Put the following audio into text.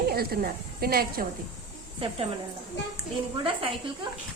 వెళ్తున్నారు వినాయక చవితి సెప్టెంబర్ నెలలో. దీన్ని కూడా సైకిల్కు.